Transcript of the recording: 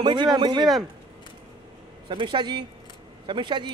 Bhumi ma'am, Bhumi ma'am, Samiksha ji, Samiksha ji.